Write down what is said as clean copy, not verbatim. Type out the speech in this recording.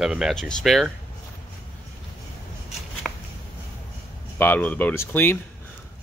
Have a matching spare. Bottom of the boat is clean.